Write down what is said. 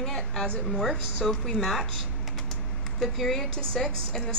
It as it morphs. So if we match the period to 6 and the